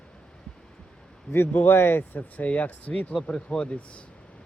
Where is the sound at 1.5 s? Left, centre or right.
Left.